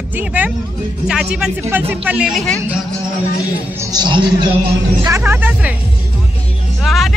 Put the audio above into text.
जी बे, चाची मन simple simple ले ले हैं। का खाथस रे? वहाँ दे।